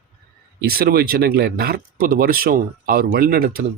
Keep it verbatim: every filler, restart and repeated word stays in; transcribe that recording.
இஸ்ரவேல் ஜனங்களை நாற்பது வருஷம் அவர் வழிநடத்தினது.